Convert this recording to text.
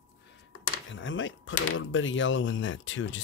And I might put a little bit of yellow in that too, just